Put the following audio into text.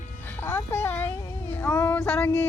아빠야. 사랑해.